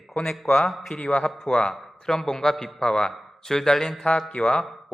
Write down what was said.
코넷과 피리와 하프와 트럼본과 비파와 줄 달린 타악기와